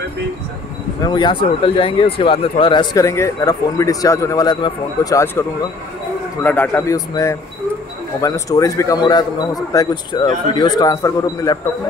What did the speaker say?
मैं वो यहाँ से होटल जाएंगे, उसके बाद में थोड़ा रेस्ट करेंगे। मेरा फ़ोन भी डिस्चार्ज होने वाला है तो मैं फ़ोन को चार्ज करूँगा। थोड़ा डाटा भी उसमें मोबाइल में स्टोरेज भी कम हो रहा है, तो मैं हो सकता है कुछ वीडियोस ट्रांसफ़र करूँ अपने लैपटॉप में।